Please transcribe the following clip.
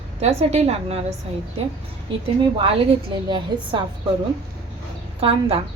त्यासाठी लागणारं साहित्य, इथे मी वाल घेतलेले आहेत साफ करून, कांदा.